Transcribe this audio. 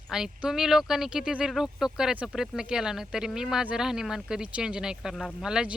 आणि तुम्ही लोकांनी किती जरी रोकटोक करायचा प्रयत्न केला ना, तरी मी माझं राहणीमान कधी चेंज नाही करणार. मला जे.